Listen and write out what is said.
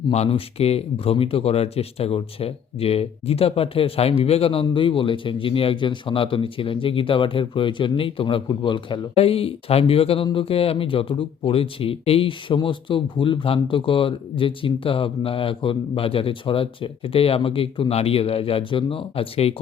মানুষকে ভ্রমিত করার চেষ্টা করছে যে গীতা পাঠের, স্বামী বিবেকানন্দই বলেছেন, যিনি একজন সনাতনী ছিলেন, যে গীতা পাঠের প্রয়োজন নেই, তোমরা ফুটবল খেলো। তাই স্বামী বিবেকানন্দকে আমি যতটুকু পড়েছি, এই সমস্ত ভুল ভ্রান্তকর যে চিন্তা ভাবনা এখন বাজারে ছড়াচ্ছে, সেটাই আমাকে একটু নাড়িয়ে দেয়, যার জন্য আজকে এই।